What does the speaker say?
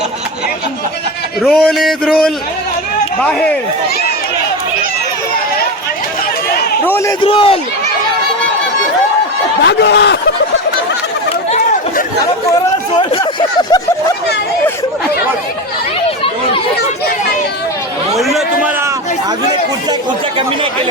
Rule is rule. बाहेर. Rule is rule. भागो. बोललो तुम्हाला, अजून एक खुर्च्या कमी नाही केल्या.